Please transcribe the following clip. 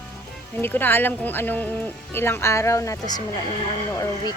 Hindi ko na alam kung anong ilang araw na to simula nung ano or week.